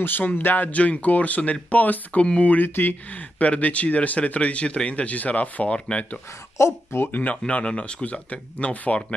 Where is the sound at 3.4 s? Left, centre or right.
Left.